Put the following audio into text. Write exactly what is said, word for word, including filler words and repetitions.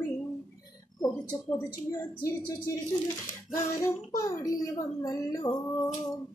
നീ. കൊതിച്ചു കൊതിച്ചു ഞാൻ ചിരിച്ചു ചിരിച്ചു ഞാൻ ഗാനം പാടി വന്നല്ലോ.